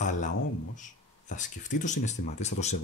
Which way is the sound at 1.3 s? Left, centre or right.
Left.